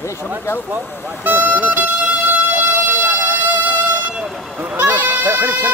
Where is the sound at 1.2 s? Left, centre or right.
Right.